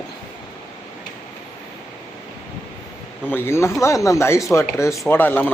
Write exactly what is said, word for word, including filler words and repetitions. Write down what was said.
நம்ம என்னதான் இந்த அந்த ice water soda இல்லாமல்.